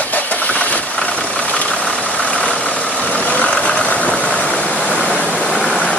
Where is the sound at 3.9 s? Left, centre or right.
Left.